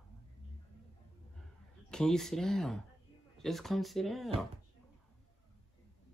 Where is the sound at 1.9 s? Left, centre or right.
Centre.